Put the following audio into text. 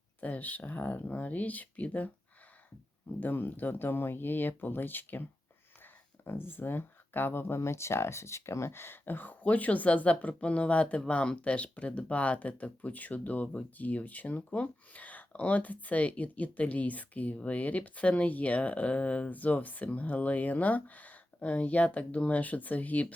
Теж гарна річ піде до моєї полички з кавовими чашечками. Хочу запропонувати вам теж придбати таку чудову дівчинку. От це італійський виріб, це не є зовсім глина. Я так думаю, що це гіпс.